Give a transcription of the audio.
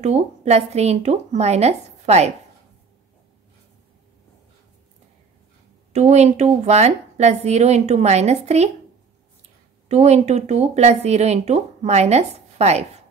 2 plus 3 into minus 5, 2 into 1 plus 0 into minus 3, 2 into 2 plus 0 into minus 5.